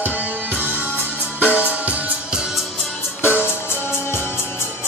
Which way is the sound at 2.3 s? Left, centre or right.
Centre.